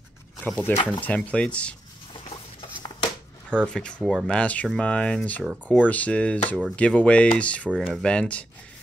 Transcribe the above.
A couple different templates. Perfect for masterminds or courses or giveaways for an event.